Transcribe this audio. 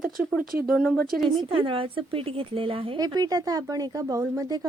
पुढची 2 नंबरची रेसिपी, तांदळाचं पीठ घेतलेलं आहे. हे पीठ आता आपण एका बाउलमध्ये.